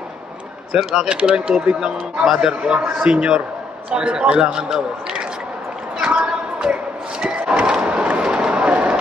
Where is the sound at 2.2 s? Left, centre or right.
Centre.